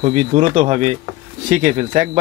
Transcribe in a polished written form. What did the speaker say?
খুবই দ্রুতভাবে শিখে ফেলছে। একবার।